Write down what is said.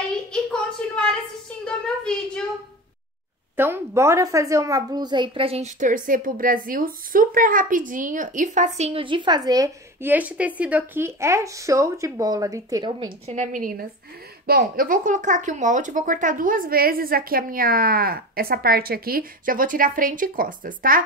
E continuar assistindo ao meu vídeo. Então, bora fazer uma blusa aí pra gente torcer pro Brasil, super rapidinho e facinho de fazer. E este tecido aqui é show de bola, literalmente, né, meninas? Bom, eu vou colocar aqui o molde, vou cortar duas vezes aqui essa parte aqui, já vou tirar frente e costas, tá?